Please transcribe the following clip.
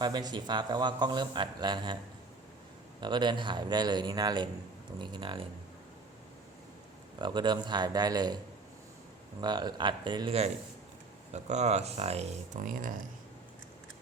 ไฟเป็นสีฟ้าแปลว่ากล้องเริ่มอัดแล้วนะฮะ เราก็เดินถ่ายไปได้เลยนี่หน้าเลนส์ตรงนี้คือหน้าเลนส์ เราก็เดินถ่ายได้เลย มันก็อัดไปเรื่อยๆ แล้วก็ใส่ตรงนี้ก็ได้